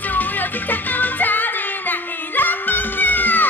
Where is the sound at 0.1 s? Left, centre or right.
Left.